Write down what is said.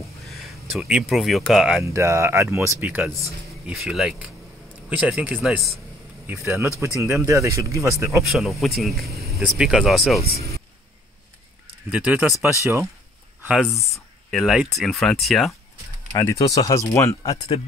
To improve your car and add more speakers if you like, which I think is nice. If they are not putting them there, they should give us the option of putting the speakers ourselves. The Toyota Spacio has a light in front here, and it also has one at the